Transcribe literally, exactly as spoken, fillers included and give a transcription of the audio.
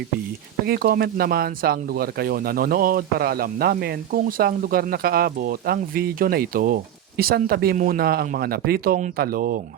P, paki-comment naman saang lugar kayo nanonood para alam namin kung saang lugar nakaabot ang video na ito. Isantabi muna ang mga napritong talong.